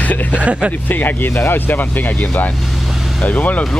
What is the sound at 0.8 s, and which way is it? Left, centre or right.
Speech, left.